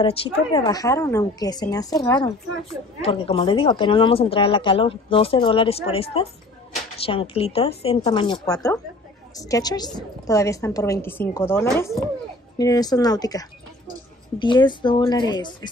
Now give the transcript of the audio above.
Huarachitos rebajaron, aunque se me hace raro. Porque como les digo, apenas vamos a entrar a la calor. 12 dólares por estas chanclitas en tamaño 4. Skechers todavía están por 25 dólares. Miren, esto es náutica. 10 dólares.